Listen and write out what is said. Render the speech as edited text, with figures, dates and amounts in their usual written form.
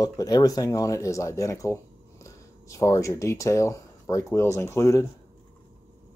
But everything on it is identical as far as your detail, brake wheels included.